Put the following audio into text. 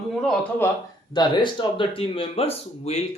Tomorrow অথবা the rest of the team members will.